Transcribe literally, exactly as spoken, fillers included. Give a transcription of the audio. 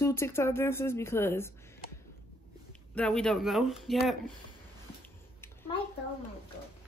Two TikTok dances because that we don't know yet. My phone might go.